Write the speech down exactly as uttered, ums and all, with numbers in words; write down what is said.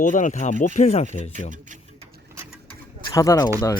오 단을 다 못 핀 상태예요, 지금. 사 단하고 오 단을.